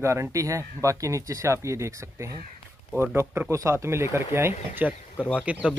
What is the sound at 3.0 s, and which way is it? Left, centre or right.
Speech, right.